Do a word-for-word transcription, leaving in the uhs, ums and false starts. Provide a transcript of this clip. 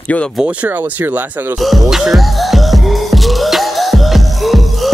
Yo, the vulture, I was here last time, there was a vulture.